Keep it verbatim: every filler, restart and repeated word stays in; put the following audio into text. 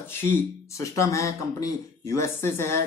अच्छी सिस्टम है, company USA से है।